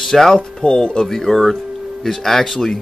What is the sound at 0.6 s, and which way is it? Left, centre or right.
Speech, centre.